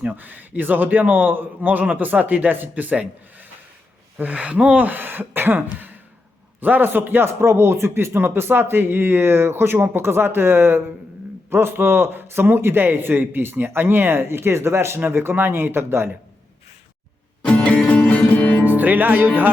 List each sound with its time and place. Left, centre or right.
0.1 s a man's voice: right
4.2 s a man's voice: right
7.4 s a man's voice: right
17.4 s music: left
18.6 s speech: right